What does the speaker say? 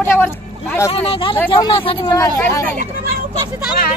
नाही झालं, जेवणासाठी.